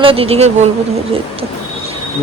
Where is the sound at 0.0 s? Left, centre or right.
Centre.